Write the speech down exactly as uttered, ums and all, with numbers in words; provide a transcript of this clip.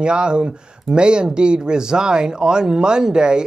Netanyahu may indeed resign on Monday.